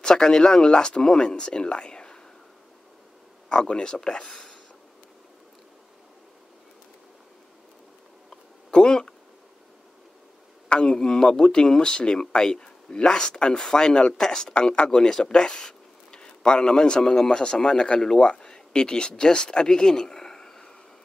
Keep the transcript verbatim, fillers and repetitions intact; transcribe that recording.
Sa kanilang last moments in life. Agonies of death. Kung ang mabuting Muslim ay last and final test ang agonies of death, para naman sa mga masasama na kaluluwa, it is just a beginning.